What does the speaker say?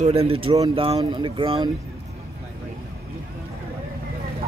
Show them the drone down on the ground.